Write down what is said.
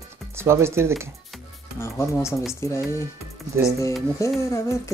¿Se va a vestir de qué? A lo mejor vamos a vestir ahí, pues, de mujer, a ver qué.